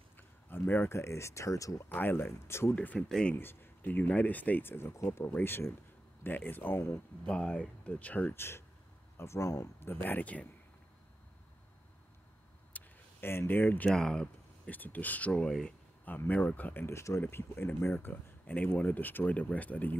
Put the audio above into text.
America is Turtle Island. Two different things. The United States is a corporation that is owned by the Church of Rome, the Vatican. And their job is to destroy America and destroy the people in America. And they want to destroy the rest of the